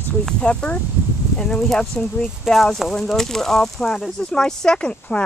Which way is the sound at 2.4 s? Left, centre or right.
Centre.